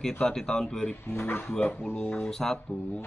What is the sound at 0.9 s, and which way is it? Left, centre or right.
Speech, left.